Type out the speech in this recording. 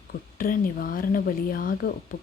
குற்ற நிவாரண பலியாக.